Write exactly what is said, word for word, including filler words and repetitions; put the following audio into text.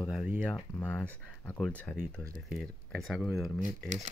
Todavía más acolchadito, es decir, el saco de dormir es